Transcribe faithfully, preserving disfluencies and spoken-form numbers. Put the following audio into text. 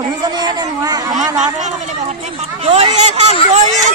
দৌৰিয়ে থাক, দৌৰিয়ে।